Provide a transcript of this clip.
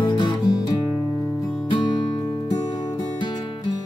(no speech)